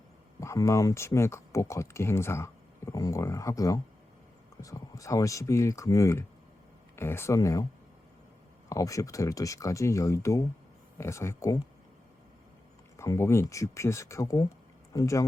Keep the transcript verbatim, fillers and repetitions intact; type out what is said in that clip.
한마음 치매 극복 걷기 행사 이런 걸 하고요. 그래서 사월 십이일 금요일에 했었네요. 아홉 시부터 열두 시까지 여의도에서 했고, 방법이 GPS 켜고 현장.